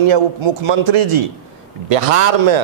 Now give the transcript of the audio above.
उप मुख्यमंत्री जी बिहार में।